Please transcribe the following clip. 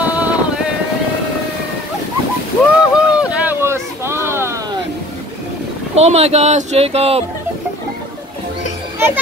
Woohoo! That was fun. Oh my gosh, Jacob.